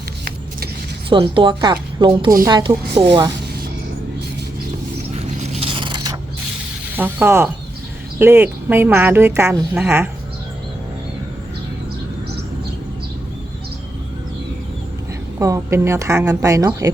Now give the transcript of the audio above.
ส่วนตัวกลับลงทุนได้ทุกตัว แล้วก็ เลขไม่มาด้วยกันนะคะ ก็เป็นแนวทางกันไปเนาะ